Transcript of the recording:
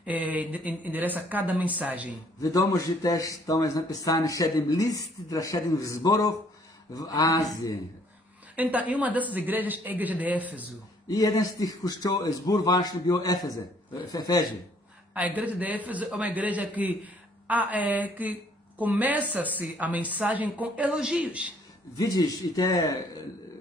Endereça cada mensagem. Wiadomo, że też tam jest napisane 7 list dla 7 zborów w Azji. Então, em uma dessas igrejas é a igreja de Éfeso. I jeden z tych kościołów, zbór właśnie był w Efezie. A igreja de Éfeso é uma igreja que começa-se a mensagem com elogios. Widzisz, i te